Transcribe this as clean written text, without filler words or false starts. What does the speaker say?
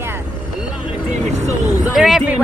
Yeah. They're everywhere.